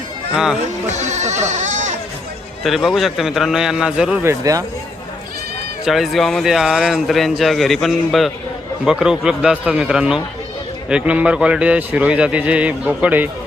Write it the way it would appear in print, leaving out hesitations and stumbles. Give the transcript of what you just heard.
हां. 32 17. तरी बघू शकता मित्रांनो, यांना जरूर भेट द्या. चाळीसगावमध्ये आल्यानंतर यांच्या घरी पण बकरं उपलब्ध असतात मित्रांनो. एक नंबर क्वालिटी सिरोही जातीचे बोकड आहे.